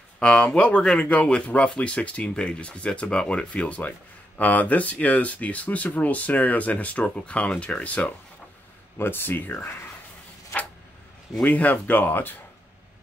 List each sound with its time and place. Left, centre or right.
0.2 s speech: centre
8.9 s speech: left
11.4 s speech: left